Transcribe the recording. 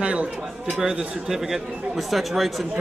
Entitled to bear the certificate with such rights and